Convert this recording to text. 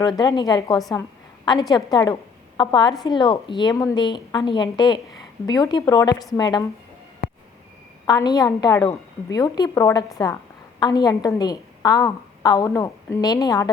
రుద్రాణి గారి కోసం అని చెప్తాడు. ఆ పార్సిల్లో ఏముంది అని అంటే beauty products madam అని అంటాడు. బ్యూటీ ప్రోడక్ట్సా అని అంటుంది. అవును, నేనే ఆర్డర్.